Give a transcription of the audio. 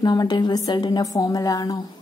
Trigonometric റിസൾട്ടിന്റെ ഫോമിലാണോ?